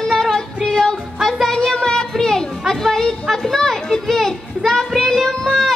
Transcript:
Народ привел, а за ним и апрель отворит окно и дверь. За апрелем май.